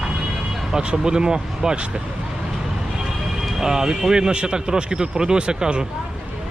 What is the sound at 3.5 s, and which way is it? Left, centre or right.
Speech, centre.